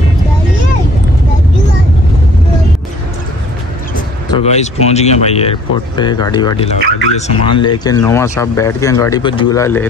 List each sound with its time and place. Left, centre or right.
4.3 s speech: centre